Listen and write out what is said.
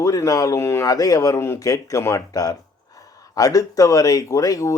கூறினாலும் அதை அவரும் கேட்க மாட்டார். அடுத்தவரை குறை.